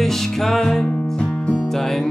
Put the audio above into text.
Ewigkeit. Dein